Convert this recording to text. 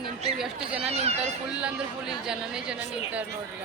ನಿಂತೀವಿ. ಎಷ್ಟು ಜನ ನಿಂತಾರ, ಫುಲ್ ಅಂದ್ರೆ ಫುಲ್ ಇಲ್ಲಿ ಜನನೇ ಜನ ನಿಂತಾರ ನೋಡ್ರಿ.